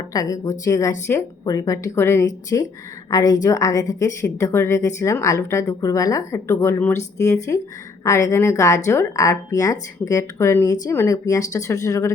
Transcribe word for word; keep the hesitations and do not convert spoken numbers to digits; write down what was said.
আগে গুছিয়ে গাছিয়ে পরিপাটি করে নিচ্ছি। আর এই যে আগে থেকে সিদ্ধ করে রেখেছিলাম আলুটা দুপুরবেলা, একটু গোলমরিচ দিয়েছি। আর এখানে গাজর আর পেঁয়াজ গ্রেট করে নিয়েছি, মানে পেঁয়াজটা ছোটো ছোটো করে।